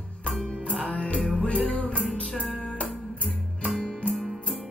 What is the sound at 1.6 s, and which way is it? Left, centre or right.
Music, left.